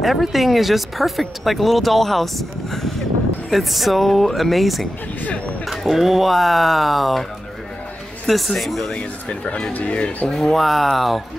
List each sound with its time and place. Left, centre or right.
0.0 s speech: centre
8.3 s speech: centre
8.9 s speech: left
10.3 s speech: centre